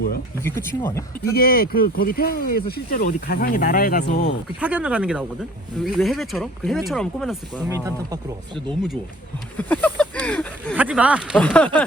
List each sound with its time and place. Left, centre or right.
0.4 s speech: centre
1.2 s speech: left
4.6 s speech: centre
7.7 s speech: centre
9.6 s a sound: centre
10.8 s speech: centre